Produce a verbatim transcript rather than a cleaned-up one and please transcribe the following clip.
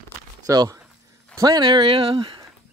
So, plant area.